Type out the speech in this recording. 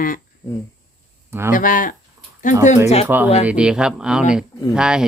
อืม เอา แต่ว่าทั้งเทิง เอาไปวิเคราะห์ให้ดีๆครับ เอานี่ทายให้